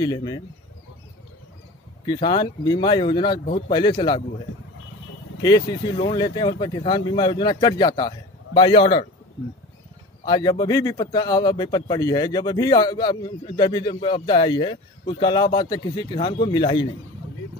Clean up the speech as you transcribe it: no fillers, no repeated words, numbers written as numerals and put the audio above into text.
जिले में किसान बीमा योजना बहुत पहले से लागू है। KCC loan लेते हैं, उस पर किसान बीमा योजना कट जाता है बाई ऑर्डर। आज जब अभी विपत पड़ी है, जब अभी आपदा आई है, उसका लाभ आज तक किसी किसान को मिला ही नहीं।